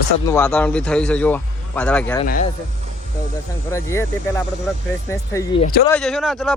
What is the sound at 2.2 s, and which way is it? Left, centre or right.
Speech, left.